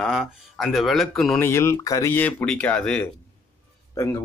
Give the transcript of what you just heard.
அந்த விளக்கு நுனியில் கரியே பிடிக்காது. இங்கே.